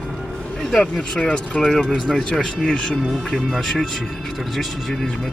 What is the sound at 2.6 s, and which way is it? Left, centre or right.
A man's voice, centre.